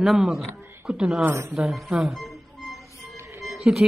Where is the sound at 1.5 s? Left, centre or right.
Centre.